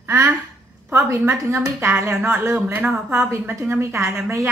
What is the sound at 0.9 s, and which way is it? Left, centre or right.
Speech, right.